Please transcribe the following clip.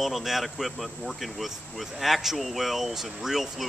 On that equipment, working with actual wells and real fluids.